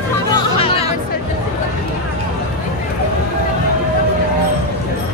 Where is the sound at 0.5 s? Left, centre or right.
Centre.